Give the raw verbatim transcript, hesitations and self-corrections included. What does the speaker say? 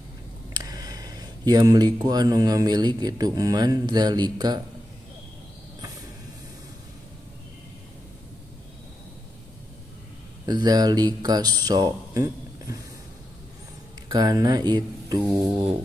Yamliku anu ngamilik itu man zalika zalika so'u kana itu.